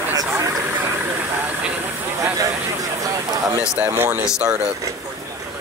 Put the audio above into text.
I missed that morning startup.